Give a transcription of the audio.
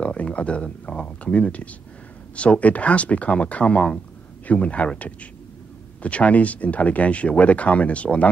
in other communities. So it has become a common human heritage. The Chinese intelligentsia, whether communist or